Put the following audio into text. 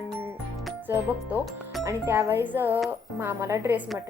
बघतो आणि त्यावाईज मग आम्हाला ड्रेस मटेरियल.